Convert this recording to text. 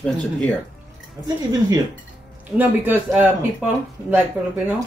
Expensive here. I think even here. No, because people like Filipino.